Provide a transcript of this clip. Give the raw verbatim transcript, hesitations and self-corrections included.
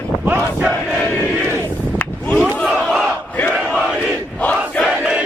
Askerleriyiz. Mustafa Kemal'in askerleriyiz.